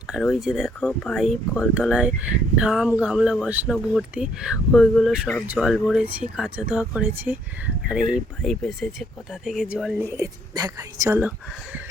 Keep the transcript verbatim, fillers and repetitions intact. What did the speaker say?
আর ওই যে দেখো পাইপ, কলতলায় ঢাম গামলা বসানো ভর্তি, ওইগুলো সব জল ভরেছি, কাঁচা ধোয়া করেছি। আর এই পাইপ এসেছে কোথা থেকে জল নিয়ে গেছে দেখাই চলো।